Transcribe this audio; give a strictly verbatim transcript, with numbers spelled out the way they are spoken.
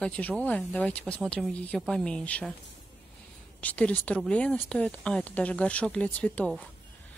Тяжелая. Давайте посмотрим ее поменьше. четыреста рублей она стоит. А, это даже горшок для цветов.